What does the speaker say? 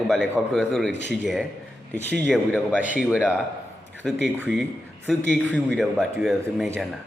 ကဘၣ်လဲၤခီဖျိသုးရ့ၣ် 15, 15 ဝံၤဒီးကဘၣ်ရှဲဝဲဒၣ် သုးက့ခွံ, သုးက့ခွံဝံၤဒီးကဘၣ်တုၤဝဲဒၣ်သုးမဲကၠၢနၤ.